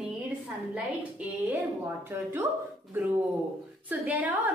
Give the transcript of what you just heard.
Need sunlight, air, water to grow. So there are